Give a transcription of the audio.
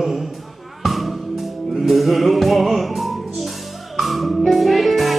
Little ones.